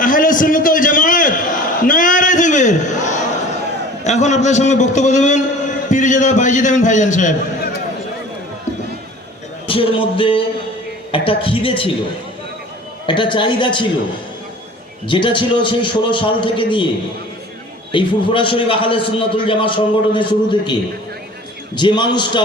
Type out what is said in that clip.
আহলে সুন্নাত ওয়াল জামাত, নারে তাকবীর। এখন আপনাদের সঙ্গে বক্তব্য দেবেন পীরজাদা বাইজিদ আহমেদ ভাইজান সাহেব। মানুষের মধ্যে একটা খিদে ছিল, একটা চাহিদা ছিল, যেটা ছিল সেই 16 সাল থেকে নিয়ে এই ফুরফুরা শরীফ আহলে সুন্নাতুল জামাত সংগঠনের শুরু থেকে যে মানুষটা।